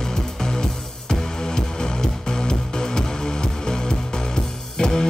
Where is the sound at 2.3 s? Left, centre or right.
Centre.